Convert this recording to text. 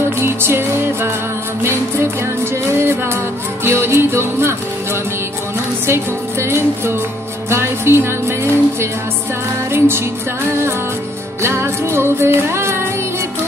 Diceva mentre piangeva, io gli domando: amico, non sei contento? Vai finalmente a stare in città, là troverai le